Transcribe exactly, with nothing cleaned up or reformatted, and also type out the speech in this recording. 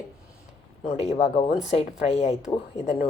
ನೋಡಿ, ಇವಾಗ ಒಂದು ಸೈಡ್ ಫ್ರೈ ಆಯಿತು. ಇದನ್ನು.